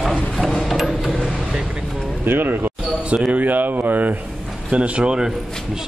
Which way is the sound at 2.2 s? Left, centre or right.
Right.